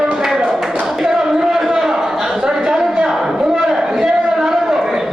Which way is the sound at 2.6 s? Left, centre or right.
Right.